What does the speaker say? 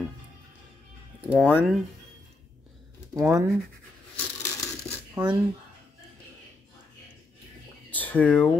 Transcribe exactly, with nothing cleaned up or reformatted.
One, one, one, two.